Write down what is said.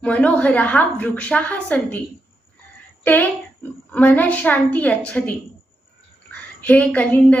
मनोहराः वृक्षाः सन्ति। ते मनःशान्ति यच्छति। हे कलिन्द।